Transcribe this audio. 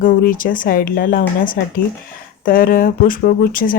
गौरीच्या साईडला लावण्यासाठी. तर पुष्पगुच्छ.